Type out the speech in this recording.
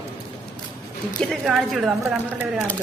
Ticket കാണിച്ചു വിടും, നമ്മൾ കണ്ടിട്ടല്ലേ ഇവര് കാണുന്നത്.